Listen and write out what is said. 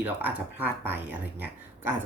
เราก็อาจจะพลาดไปอะไรเงี้ยก็อาจจะ